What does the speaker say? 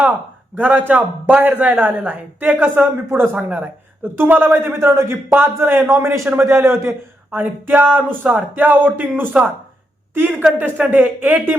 हा घराच्या बाहेर जायला आलेला आहे. ते कसं मी पुढे सांगणार आहे. तर तुम्हाला माहिती आहे मित्रांनो की 5 जण हे नॉमिनेशनमध्ये आले होते आणि त्यानुसार, त्या वोटिंगनुसार 3 कंटेस्टंट हे ए टीम.